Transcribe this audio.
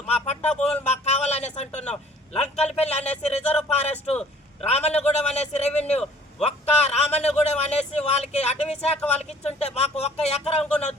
మా పట్టా భూములు మాకు కావాలనేసి అంటున్నాం. లంకలపల్లి అనేసి రిజర్వ్ ఫారెస్ట్, రామన్నగూడెం అనేసి రెవెన్యూ. ఒక్క రామన్నగూడెం అనేసి వాళ్ళకి అటవీ శాఖ వాళ్ళకి ఇచ్చుంటే మాకు ఒక్క ఎకరం కూడా.